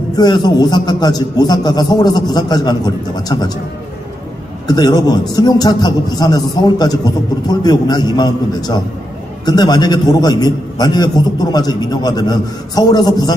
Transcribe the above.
도쿄에서 오사카까지, 오사카가 서울에서 부산까지 가는 거리입니다. 마찬가지로. 근데 여러분, 승용차 타고 부산에서 서울까지 고속도로 톨비 요금이 한 2만 원 돈 되죠. 근데 만약에 고속도로마저 민영화되면 서울에서 부산